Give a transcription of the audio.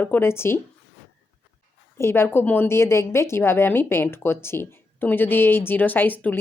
করেছি। এইবার খুব মন দিয়ে দেখবে কিভাবে আমি পেন্ট করছি। তুমি যদি এই জিরো সাইজ তুলি।